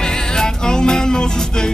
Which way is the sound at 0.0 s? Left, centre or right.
Left.